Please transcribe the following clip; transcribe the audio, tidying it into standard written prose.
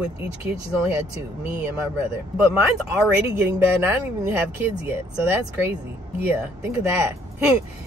With each kid, she's only had two, me and my brother. But mine's already getting bad and I don't even have kids yet. So that's crazy. Yeah, think of that.